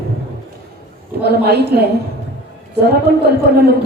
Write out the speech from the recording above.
तुम्हाला माहीत नाही, जरा पण कल्पना नव्हती.